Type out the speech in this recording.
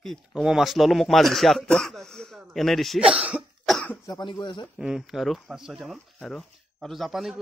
মই মাছ ল'লো, মোক মাছ দিছে আগটো এনে দিছে। জাপানী কৈ আছে। আৰু পাঁচ ছয়টামান। আৰু জাপানী।